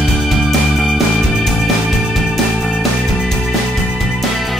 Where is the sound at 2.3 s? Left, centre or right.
Centre.